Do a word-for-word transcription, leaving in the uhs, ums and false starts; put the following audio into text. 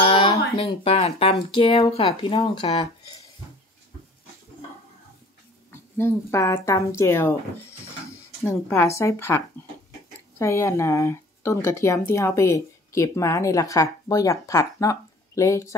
หนึ่งปลาตำแก้วค่ะ พี่น้องค่ะ นึ่งปลาตำแจ่ว นึ่งปลาใส่ผัก ใส่อันน่ะต้นกระเทียมที่เราไปเก็บมานี่ล่ะค่ะบ่อยากผัดเนาะเลยใส่